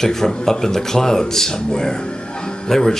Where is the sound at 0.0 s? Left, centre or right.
Centre.